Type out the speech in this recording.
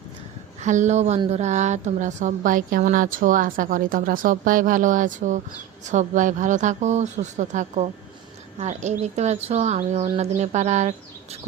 Hello বন্ধুরা, তোমরা সবাই কেমন আছো? আশা করি তোমরা সবাই ভালো আছো। সবাই ভালো থাকো, সুস্থ থাকো। আর এই দেখতে পাচ্ছ, আমি অন্য দিনে পাড়ার।